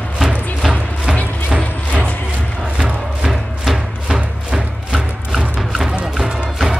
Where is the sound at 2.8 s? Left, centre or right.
Centre.